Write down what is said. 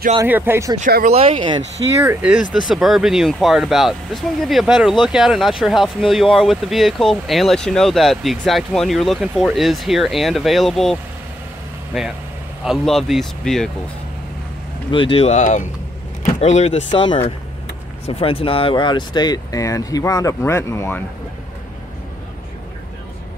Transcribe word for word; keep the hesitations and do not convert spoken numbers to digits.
John here at Patriot Chevrolet, and here is the Suburban you inquired about. Just want to give you a better look at it. Not sure how familiar you are with the vehicle, and let you know that the exact one you're looking for is here and available. Man, I love these vehicles. I really do. Um, earlier this summer, some friends and I were out of state, and he wound up renting one.